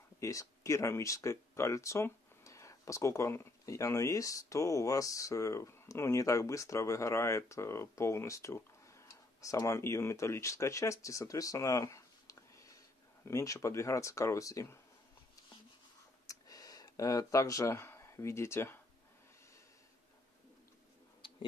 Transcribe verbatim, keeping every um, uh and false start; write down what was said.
есть керамическое кольцо. Поскольку оно есть, то у вас, ну, не так быстро выгорает полностью сама ее металлическая часть, и, соответственно, меньше подвергается коррозии. Также видите,